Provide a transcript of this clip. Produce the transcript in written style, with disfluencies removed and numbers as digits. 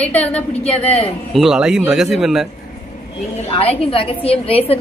லைட்டா இருந்தா பிடிக்காத. உங்கள் அழகின் ரகசியம் என்ன? எங்கள் அழகின் ரகசியம் ரேசர்.